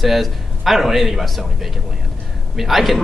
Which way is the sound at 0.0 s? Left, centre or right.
Centre.